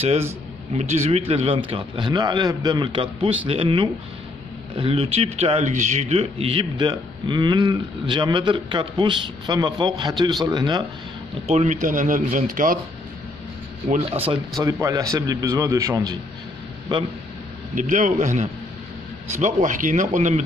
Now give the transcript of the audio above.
16، من 18 لل 24. هنا علاه بدا من 4 pouces؟ لأنه le type تاع ال G2 يبدا من diamètre 4 pouces فما فوق حتى يوصل هنا، نقول مثلا هنا 24 ولا ça dépend على حساب les besoins de chantier. نبداو هنا، سبق وحكينا قلنا.